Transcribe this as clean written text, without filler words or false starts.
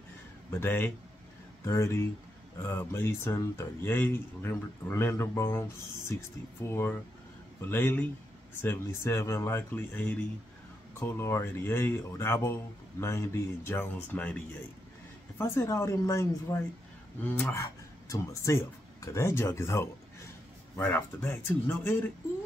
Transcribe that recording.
Bidet, 30. Mason, 38. Linderbaum, 64. Vallely, 77. Likely, 80. Kolar, 88. Odabo, 90. And Jones, 98. If I said all them names right, mwah, to myself, because that junk is hard. Right off the back, too. No edit.